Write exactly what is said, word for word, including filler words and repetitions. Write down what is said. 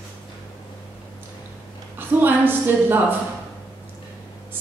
I thought I understood love.